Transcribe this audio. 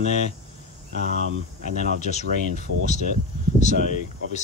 There, and then I've just reinforced it. So obviously.